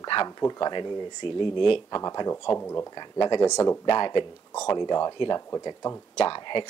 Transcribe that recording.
ทำพูดก่อนในซีรีส์นี้เอามาผนวกข้อมูลรวมกัน แล้วก็จะสรุปได้เป็น corridor ที่เราควรจะต้องจ่ายให้